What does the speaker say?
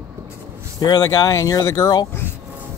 You're the guy and you're the girl.